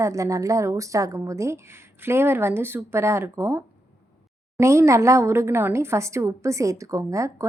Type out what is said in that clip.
அதில் நல்லா roast ஆகும்போதே flavour வந்து சூப்பராக இருக்கும். நெய் நல்லா உருகுனோடனே ஃபஸ்ட்டு உப்பு சேர்த்துக்கோங்க.